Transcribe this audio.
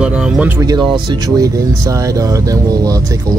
But once we get all situated inside, then we'll take a look.